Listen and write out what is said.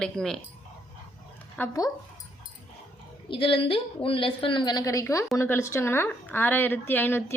கிடைக்குமே. அப்போது இதுலேருந்து ஒன்று லெஸ் பண்ண நமக்கு என்ன கிடைக்கும்? ஒன்று கழிச்சிட்டாங்கன்னா 6500.